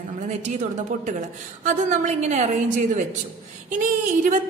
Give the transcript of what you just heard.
നമ്മൾ നെറ്റിയിൽ തൊടുന്ന പൊട്ടുകൾ, അത് നമ്മളിങ്ങനെ അറേഞ്ച് ചെയ്ത് വെച്ചു. ഇനി 20.